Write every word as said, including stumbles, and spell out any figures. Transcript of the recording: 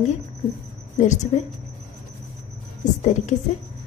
मिर्च में इस तरीके से।